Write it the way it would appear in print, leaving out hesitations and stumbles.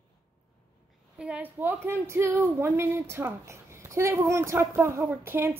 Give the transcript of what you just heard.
Hey guys, welcome to 1 Minute Talk. Today we're going to talk about how we're canceled.